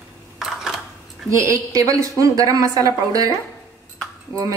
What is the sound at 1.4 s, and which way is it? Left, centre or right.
Speech, right.